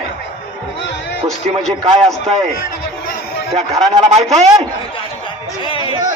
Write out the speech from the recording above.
कुस्ती म्हणजे काय असतंय त्या घराण्याला माहित आहे.